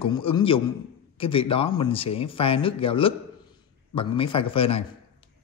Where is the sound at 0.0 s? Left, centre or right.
Centre.